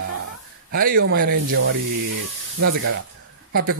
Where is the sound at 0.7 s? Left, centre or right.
Right.